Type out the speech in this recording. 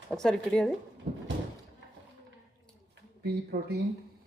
ఒకసారి ఇక్కడ అది. Pea protein.